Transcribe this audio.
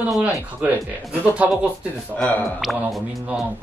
の裏に隠れてずっとタバコ吸っててさ、だからなんかみんななんか。